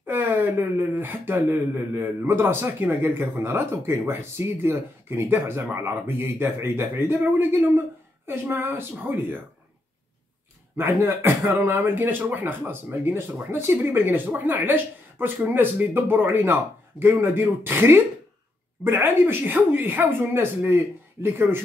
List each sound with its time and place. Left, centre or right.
0.0 s a sound: right
0.7 s a man's voice: right
10.8 s a man's voice: right